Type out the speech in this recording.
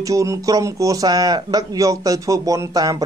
ជូនក្រុមគ្រួសារដឹកយកទៅធ្វើបុណ្យតាម។